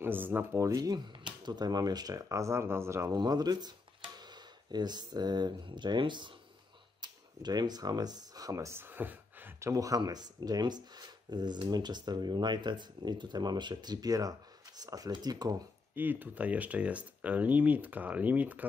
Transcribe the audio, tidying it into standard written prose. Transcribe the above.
Z Napoli. Tutaj mam jeszcze Hazarda z Realu Madryt. Jest James. James, James. Czemu James? James z Manchesteru United. I tutaj mamy jeszcze Trippiera z Atletico. I tutaj jeszcze jest limitka. Limitka.